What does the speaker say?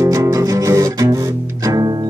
(no speech)